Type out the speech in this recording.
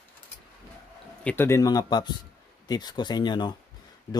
Ito din mga paps, tips ko sa inyo, no.